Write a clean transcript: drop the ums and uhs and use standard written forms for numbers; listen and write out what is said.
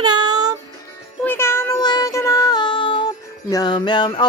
Out. We gotta work it out. Meow, meow.